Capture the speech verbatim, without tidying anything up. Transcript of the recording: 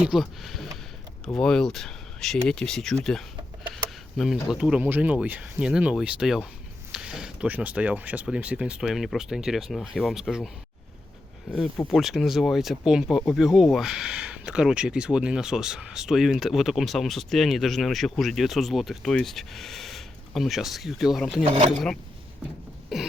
Wild. Ще є ті всі, чуєте. Номенклатура, може, й новий. Ні, не новий, стояв. Точно стояв. Зараз подивимося, скільки він стоїть, мені просто інтересно, я вам скажу. Е, По-польськи називається помпа обігова. Короче, якийсь водний насос. Стоїть він в такому самому состоянии, даже, наверное, ще хуже, дев'ятсот злотих. То есть, а ну сейчас, скільки кілограм? Та ні, не кілограм.